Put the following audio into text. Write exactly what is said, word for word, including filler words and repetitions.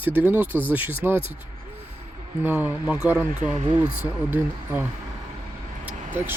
дев'яносто за шістнадцять на Макаренка, вулиця один А. Так.